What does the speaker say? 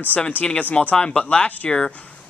17 against them all time, but last year,